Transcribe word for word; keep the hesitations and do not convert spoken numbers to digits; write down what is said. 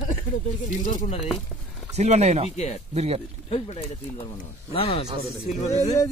Silver কোনটা রে? Silver নেই না, উইকেট। ব্রিগেড। ওই বেটা, এটা সিলভার মনে হয়। না না, সিলভার।